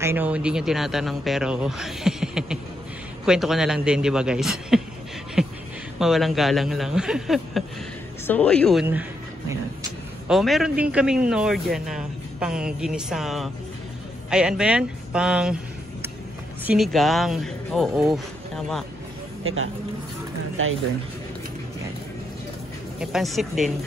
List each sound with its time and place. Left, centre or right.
0.0 s a man's voice: centre
5.4 s beatboxing: centre
5.9 s a man's voice: centre
10.2 s a man's voice: centre
16.6 s a man's voice: centre
19.4 s speech: right
22.9 s a man's voice: centre